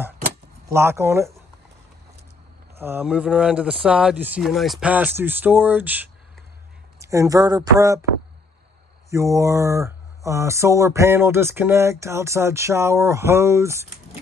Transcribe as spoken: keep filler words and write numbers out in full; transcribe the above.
Lock on it. Uh, moving around to the side, you see your nice pass-through storage, inverter prep, your uh, solar panel disconnect, outside shower, hose.